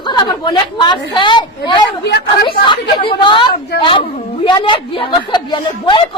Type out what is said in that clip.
আমার বোনেক মারছে, আমি সাক্ষী দিব। বিয়ানের বিয়ে করছে, বিয়ানের বই।